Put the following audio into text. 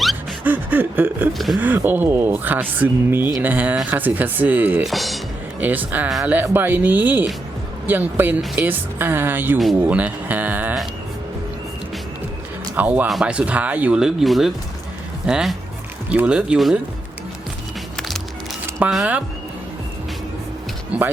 โอ้โห คาซึมินะฮะ คาสึคาสึ SR และใบนี้ ยังเป็น SR อยู่นะฮะ เอาว่าใบสุดท้ายอยู่ลึกอยู่ลึก นะ อยู่ลึกอยู่ลึก ปั๊บ ใบ